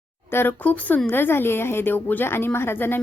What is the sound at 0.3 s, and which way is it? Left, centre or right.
Speech, left.